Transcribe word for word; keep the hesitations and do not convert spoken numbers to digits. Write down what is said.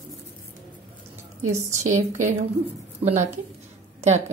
इस शेप के हम बना के तैयार कर।